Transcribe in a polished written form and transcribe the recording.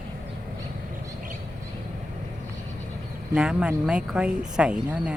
น้ำมันไม่ค่อยใสแล้วนะ